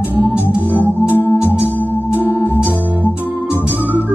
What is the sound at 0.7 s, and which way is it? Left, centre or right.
Organ, right.